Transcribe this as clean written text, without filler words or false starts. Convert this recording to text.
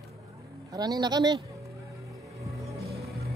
Harani na kami.